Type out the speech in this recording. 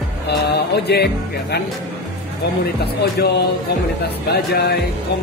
Ojek, ya kan, komunitas ojol, komunitas bajai,